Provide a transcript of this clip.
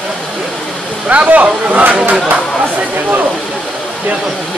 Μπράβο!